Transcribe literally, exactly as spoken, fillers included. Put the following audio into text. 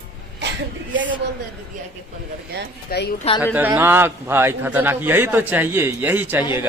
दीदिया के बोल दे, दीदिया के फोन करके कहीं उठा ले। खतरनाक भाई खतरनाक, यही तो चाहिए, यही चाहिएगा।